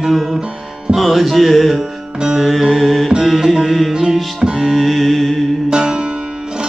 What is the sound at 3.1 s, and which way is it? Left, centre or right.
Music, centre.